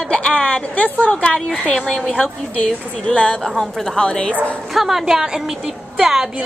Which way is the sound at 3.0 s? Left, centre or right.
Left.